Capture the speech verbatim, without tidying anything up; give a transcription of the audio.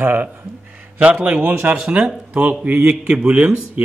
Жартылай он шаршыны толық екіге бөлеміз.